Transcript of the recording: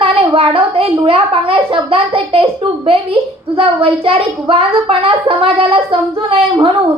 वाढवते लुळ्या पांगळ्या शब्दांचे taste tube baby, तुझा वैचारिक वांजपणा समाजाला समजू नये म्हणून.